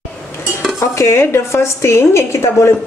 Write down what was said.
Okay, the first thing yang kita boleh